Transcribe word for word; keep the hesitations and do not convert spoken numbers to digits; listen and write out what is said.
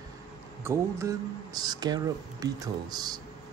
Golden scarab beetles.